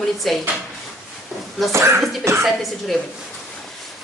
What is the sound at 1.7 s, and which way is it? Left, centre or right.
Speech, right.